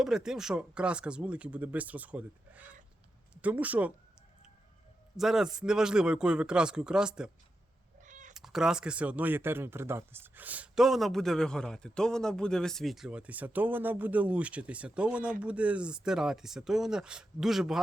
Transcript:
Добре тим, що краска з вуликів буде швидко сходити. Тому що зараз неважливо, якою ви краскою красите, в краски все одно є термін придатності. То вона буде вигорати, то вона буде висвітлюватися, то вона буде лущитися, то вона буде стиратися, то вона дуже багато.